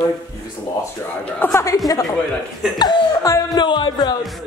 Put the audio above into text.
You just lost your eyebrows. I know. Wait, I can't. I have no eyebrows.